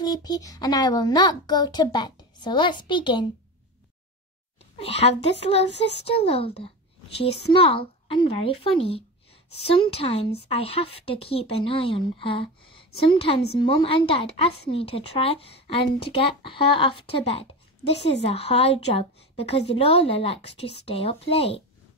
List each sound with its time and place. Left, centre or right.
0.0 s a child's voice: centre
4.7 s speech: left